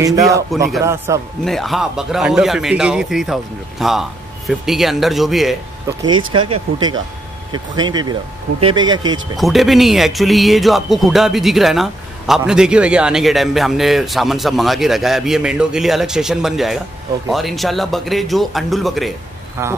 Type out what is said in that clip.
भी आपको नहीं करना सब नहीं। हाँ, बकरा हो या मेंढा हो 3000 रुपीज़। हाँ, 50 के अंदर जो भी है। तो केज का क्या खूटे का, कि कहीं पे भी रहो, खूटे पे क्या केज पे? खूटे पे नहीं है एक्चुअली। ये जो आपको खूटा अभी दिख रहा है ना, आपने देखे हुए कि आने के टाइम पे हमने सामान सब मंगा के रखा है। अभी ये मेंढों के लिए अलग सेशन बन जाएगा। और इंशाल्लाह बकरे जो अंडुल बकरे हैं।